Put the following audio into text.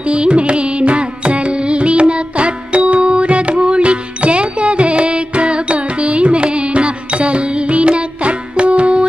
మేన చల్లిన కర్పూర ధూళి జగదేక పతి మేన చల్లిన కర్పూర.